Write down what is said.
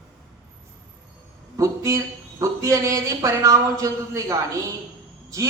బుద్ధి అనేది పరిణామం చెందుతుంది, కానీ.